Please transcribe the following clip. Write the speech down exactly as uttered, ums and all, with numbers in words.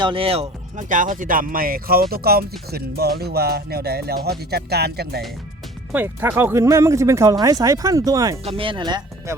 แล้วแล้วหลังจากเขาสิดำใหม่เขาตัวเก่ามันสิขึ้นบ่หรือว่าแนวใดแล้วเขาสิจัดการจังได ไม่ถ้าเขาขึ้นมามันก็จะเป็นเขาหลายสายพันธุ์ตัวอ้าย ก็แม่นนั่นแหละแบบ